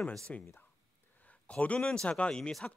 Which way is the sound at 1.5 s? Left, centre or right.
Centre.